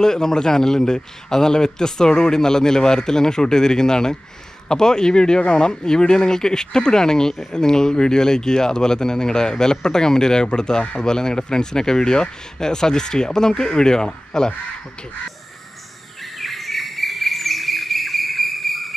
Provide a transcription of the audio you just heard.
നമ്മുടെ ചാനലുണ്ട്. അത് നല്ല വ്യത്യസ്തത്തോടുകൂടി നല്ല നിലവാരത്തിൽ തന്നെ ഷൂട്ട് ചെയ്തിരിക്കുന്നതാണ്. അപ്പോൾ ഈ വീഡിയോ കാണാം. ഈ വീഡിയോ നിങ്ങൾക്ക് ഇഷ്ടപ്പെടുകയാണെങ്കിൽ നിങ്ങൾ വീഡിയോ ലൈക്ക് ചെയ്യുക, അതുപോലെ തന്നെ നിങ്ങളുടെ വിലപ്പെട്ട കമൻറ്റ് രേഖപ്പെടുത്തുക, അതുപോലെ നിങ്ങളുടെ ഫ്രണ്ട്സിനൊക്കെ വീഡിയോ സജസ്റ്റ് ചെയ്യുക. അപ്പോൾ നമുക്ക് വീഡിയോ കാണാം അല്ലേ? ഓക്കെ.